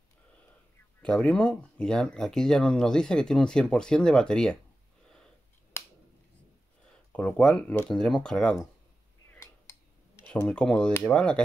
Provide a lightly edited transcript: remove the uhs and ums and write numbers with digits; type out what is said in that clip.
Que abrimos y ya aquí ya nos dice que tiene un 100% de batería. Con lo cual lo tendremos cargado. Son muy cómodos de llevar. La